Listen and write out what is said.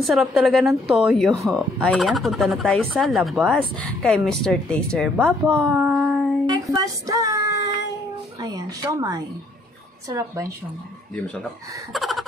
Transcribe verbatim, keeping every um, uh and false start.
Sarap talaga ng toyo. Ayan, punta na tayo sa labas kay Mister Taster. Bye-bye! Breakfast time! Ayan, siomai. Sarap ba yung siomai? Hindi masarap.